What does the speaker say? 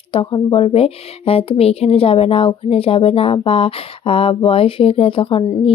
তখন বলবে তুমি এখানে যাবে না, ওখানে যাবে না, বা বয়স হয়ে গেলে তখন।